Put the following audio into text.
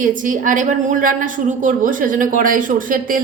দিয়েছি। আর এবার মূল রান্না শুরু করব, সেজন্য কড়াই সর্ষের তেল।